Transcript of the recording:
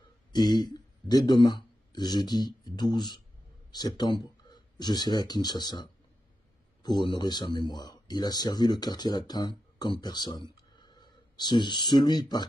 Et dès demain, jeudi 12 septembre, je serai à Kinshasa pour honorer sa mémoire. Il a servi le quartier latin comme personne. C'est celui par